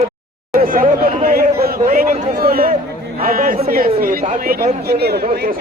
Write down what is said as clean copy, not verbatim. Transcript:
సెలవు పెట్టుకుని కొంచెం దూరం కూడా చూసుకోండి. అవకాశం ఉంటే మీరు ట్రాక్టర్ పైన రికవర్.